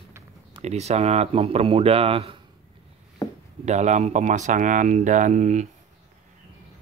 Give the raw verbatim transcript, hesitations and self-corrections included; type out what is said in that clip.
Jadi sangat mempermudah dalam pemasangan dan.